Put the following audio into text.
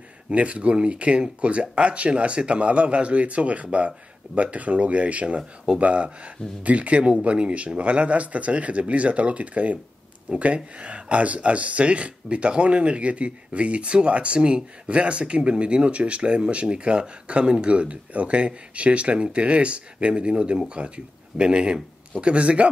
נפט גולמי כן, כל זה עד שנעשה את המעבר, ואז לא יהיה צורך בטכנולוגיה הישנה, או בדלקי מאובנים ישנים. אבל עד אז אתה צריך את זה, בלי זה אתה לא תתקיים, אוקיי? אז צריך ביטחון אנרגטי וייצור עצמי ועסקים בין מדינות שיש להם מה שנקרא common good, אוקיי? שיש להם אינטרס והן מדינות דמוקרטיות ביניהם, אוקיי? וזה גם.